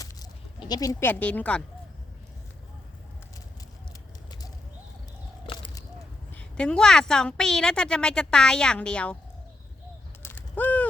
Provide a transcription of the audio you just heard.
เดี๋ยวจะพินเปลี่ยนดินก่อน ถึงว่า2 ปีแล้วถ้าจะไม่จะตายอย่างเดียว